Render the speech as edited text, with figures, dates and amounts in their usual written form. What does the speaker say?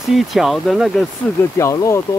溪桥的那个四个角落都。